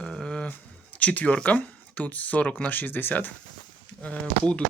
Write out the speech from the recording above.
Четверка. Тут 40 на 60. Буду.